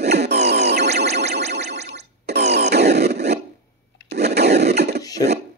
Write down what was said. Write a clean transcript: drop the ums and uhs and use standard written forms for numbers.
Shit.